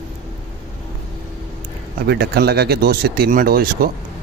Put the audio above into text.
अभी ढक्कन लगा के 2 से 3 मिनट और इसको।